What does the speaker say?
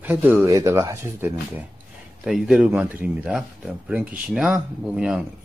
패드에다가 하셔도 되는데 일단 이대로만 드립니다. 그다음 blanket이나 뭐 그냥.